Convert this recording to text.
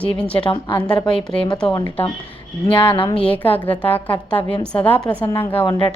జీవించటం, అందరిపై ప్రేమతో ఉండటం, జ్ఞానం, ఏకాగ్రత, కర్తవ్యం, సదా ప్రసన్నంగా ఉండటం.